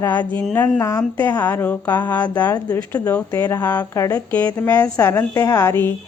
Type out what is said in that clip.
जिन नर नाम तिहारो कहा, दारिद दुष्ट दोख ते रहा। खड़ग केत मैं सरन तिहारी।